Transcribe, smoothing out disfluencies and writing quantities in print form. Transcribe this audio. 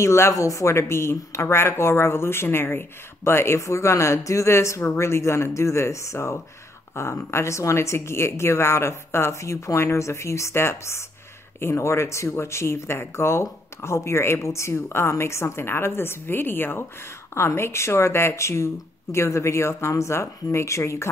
Level for to be a radical or revolutionary. But if we're going to do this, we're really going to do this. So I just wanted to give out a few pointers, a few steps in order to achieve that goal. I hope you're able to make something out of this video. Make sure that you give the video a thumbs up. Make sure you